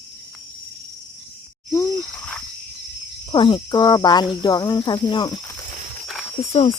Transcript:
พ้อเห็ดกอบานอีกดอกหนึ่งค่ะพี่น้อง คือส่ง